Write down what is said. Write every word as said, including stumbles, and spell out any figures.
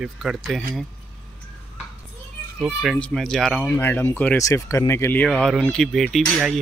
Receive करते हैं। तो फ्रेंड्स, मैं जा रहा हूँ मैडम को रिसीव करने के लिए और उनकी बेटी भी आई।